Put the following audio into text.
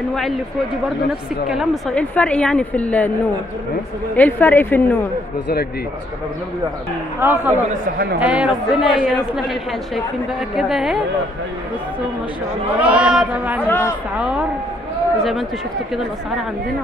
الأنواع اللي فوق دي برضو نفس الكلام، بس إيه الفرق يعني في النوع؟ إيه الفرق في النوع؟ ده زرع جديد. آه خلاص. ربنا يصلح الحال. شايفين بقى كده اهي، بصوا ما شاء الله. هنا طبعا الأسعار، وزي ما أنتم شفتوا كده الأسعار عندنا.